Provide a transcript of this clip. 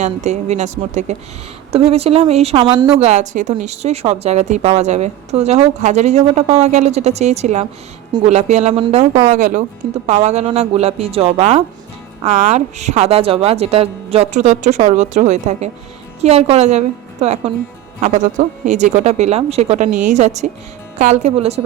আনতে ভিনাস মোড় থেকে। তো ভেবেছিলাম এই সামান্য গাছ এ তো নিশ্চয়ই সব জায়গাতেই পাওয়া যাবে। তো যা হোক, হাজারি জবাটা পাওয়া গেল যেটা চেয়েছিলাম, গোলাপি অ্যালামন্ডাও পাওয়া গেল, কিন্তু পাওয়া গেল না গোলাপি জবা আর সাদা জবা, যেটা যত্রতত্র সর্বত্র হয়ে থাকে। কি আর করা যাবে। তো এখন আপাতত এই যে কটা পেলাম সে কটা নিয়েই যাচ্ছি। কালকে বলেছে।